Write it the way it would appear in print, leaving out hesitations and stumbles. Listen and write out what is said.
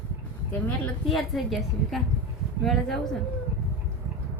તેમ એટલે તૈયાર થઈ ગયા છે. કા મેળે જવું છે ને?